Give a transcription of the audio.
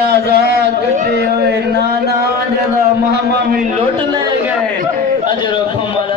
اعضا کٹے ہوئے نانا، جیندا ماما وی لٹ لے ڳئے۔ أجركم على